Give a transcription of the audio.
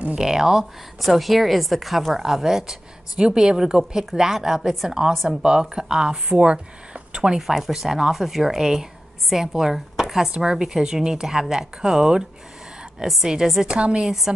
Nightingale. So here is the cover of it. So you'll be able to go pick that up. It's an awesome book for 25% off if you're a Sampler customer, because you need to have that code. Let's see, does it tell me